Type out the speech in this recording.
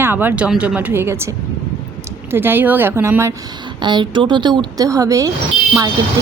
আবার জমজমাট হয়ে গেছে। তো যাই হোক, এখন আমার টোটোতে উঠতে হবে মার্কেট।